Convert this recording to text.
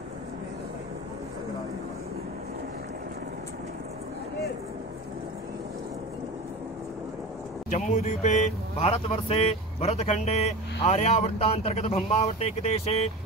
जम्बूद्वीपे भारतवर्षे भरतखंडे आर्यावर्तांतर्गत ब्रह्मावर्ते देशे।